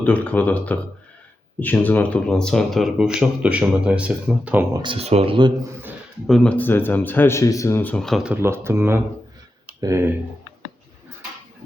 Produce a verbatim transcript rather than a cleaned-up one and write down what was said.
dörd kvadratlıq ikinci mərtəbə olan sanitar qovşaq, döşəmədən isitmə, tam aksesuarlı. Hörmətli izləyicilərimiz, hər şeyi sizin üçün xatırlatdım mən. E,